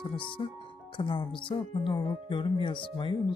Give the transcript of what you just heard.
Kanalımıza abone olup yorum yazmayı unutmayın.